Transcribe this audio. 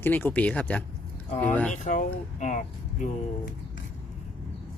ที่นี่กูปีครับอาจารย์ อ๋อ หรือว่า นี่เขาออกอยู่